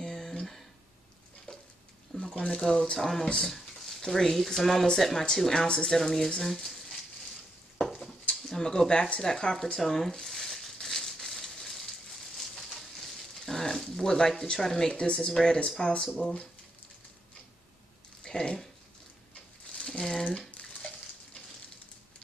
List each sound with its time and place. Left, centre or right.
0.0 s a sound: centre
2.3 s speech: left
3.0 s speech: centre
5.5 s speech: centre
7.8 s a sound: centre
15.1 s speech: centre
18.2 s speech: centre
19.7 s crumpling: left
20.7 s bathtub: left